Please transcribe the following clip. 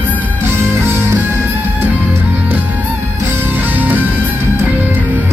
(no speech)